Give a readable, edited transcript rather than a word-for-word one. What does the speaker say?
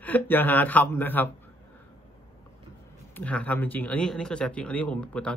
อย่าหาทำนะครับ หาทำจริงๆ อันนี้คือแสบจริง อันนี้ผมปวดตา